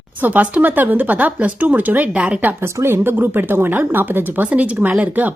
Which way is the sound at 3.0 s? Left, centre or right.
Right.